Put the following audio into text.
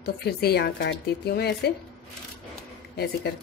तो फिर से यहाँ काट देती हूँ मैं ऐसे ऐसे करके।